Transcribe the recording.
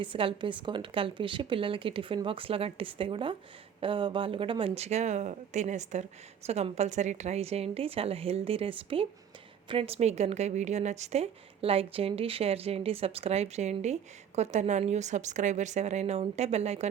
కలిపేసి పిల్లలకి టిఫిన్ బాక్స్లో కట్టిస్తే కూడా వాళ్ళు కూడా మంచిగా తినేస్తారు. So compulsory try చేయండి, చాలా healthy recipe. Friends, మీకు కనుక ఈ వీడియో నచ్చితే లైక్ చేయండి, షేర్ చేయండి, సబ్స్క్రైబ్ చేయండి. కొత్త నా న్యూ సబ్స్క్రైబర్స్ ఎవరైనా ఉంటే బెల్ ఐకాన్.